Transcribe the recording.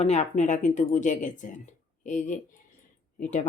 মানে আপনারা কিন্তু বুঝে গেছেন। এই যে এটা।